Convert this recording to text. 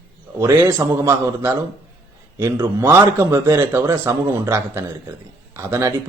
ஒரே சமூகமாக இருந்தாலும் இன்று மார்க்கம் வெவ்வேறே தவிர சமூகம் ஒன்றாகத்தான் இருக்கிறது. அதன் அடிப்படையில்.